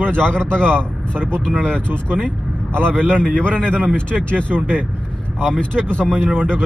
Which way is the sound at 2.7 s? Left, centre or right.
Left.